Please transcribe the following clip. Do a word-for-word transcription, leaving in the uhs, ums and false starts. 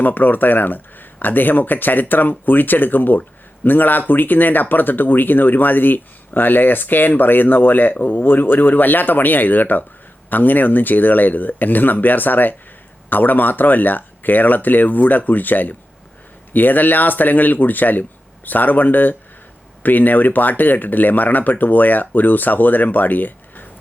പ്രവർത്തകനാണ്. അദ്ദേഹമൊക്കെ ചരിത്രം കുഴിച്ചെടുക്കുമ്പോൾ നിങ്ങൾ ആ കുഴിക്കുന്നതിന്റെ അപ്പുറത്തിട്ട് കുഴിക്കുന്ന ഒരുമാതിരി അല്ല S K N പറയുന്ന പോലെ ഒരു ഒരു ഒരു വല്ലാത്ത പണിയായത് കേട്ടോ. അങ്ങനെയൊന്നും ചെയ്തു കളയരുത് എന്റെ നമ്പ്യാർ സാറേ. അവിടെ മാത്രമല്ല, കേരളത്തിൽ എവിടെ കുഴിച്ചാലും ഏതെല്ലാം സ്ഥലങ്ങളിൽ കുഴിച്ചാലും, സാറ് പണ്ട് പിന്നെ ഒരു പാട്ട് കേട്ടിട്ടില്ലേ, മരണപ്പെട്ടു പോയ ഒരു സഹോദരൻ പാടിയേ?